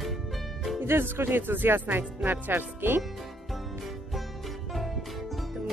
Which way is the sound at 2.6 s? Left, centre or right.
Right.